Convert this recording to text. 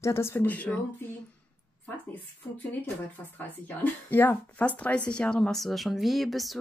Ja, das finde ich schön. Irgendwie, ich weiß nicht, es funktioniert ja seit fast 30 Jahren. Ja, fast 30 Jahre machst du das schon. Wie bist du